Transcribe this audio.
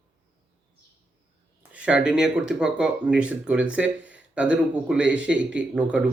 Sardinia কর্তৃপক্ষ নিশ্চিত করেছে, তাদের উপকূলে এসে একটি নৌকাডুবি।